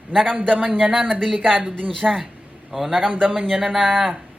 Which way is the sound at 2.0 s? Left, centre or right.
Right.